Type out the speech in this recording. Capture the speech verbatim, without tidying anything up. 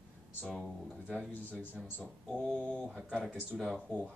So did I use this example? So, oh, hakarak estuda ho.